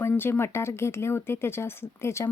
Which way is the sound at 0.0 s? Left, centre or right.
Left.